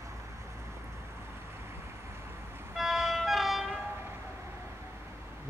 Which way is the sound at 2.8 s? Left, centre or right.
Centre.